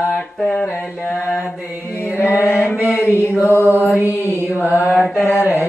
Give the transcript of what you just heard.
Water ल्या दे रे मेरी गोरी वाटर।